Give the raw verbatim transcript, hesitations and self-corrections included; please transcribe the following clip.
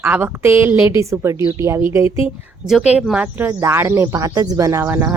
આ વખતે લેડીઝ ઉપર ડ્યુટી આવી ગઈ હતી, જો કે માત્ર દાળને ભાત જ બનાવવાના.